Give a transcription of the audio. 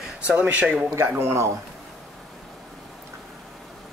So let me show you what we got going on.